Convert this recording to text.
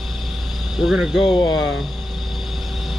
We're gonna go.